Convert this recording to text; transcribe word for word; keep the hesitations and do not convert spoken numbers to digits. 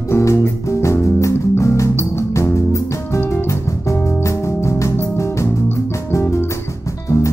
(no speech)